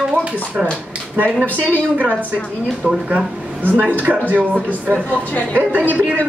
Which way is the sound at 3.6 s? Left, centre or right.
Right.